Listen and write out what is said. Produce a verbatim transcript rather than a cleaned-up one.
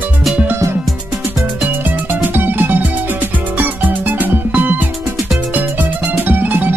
(no speech)